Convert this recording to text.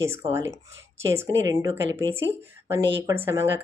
చేసుకోవాలి. చేసుకుని రెండు కలిపేసి నెయ్యి కూడా సమంగా.